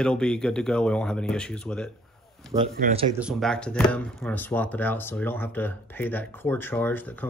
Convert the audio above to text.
It'll be good to go. We won't have any issues with it. But we're gonna take this one back to them. We're gonna swap it out so we don't have to pay that core charge that comes.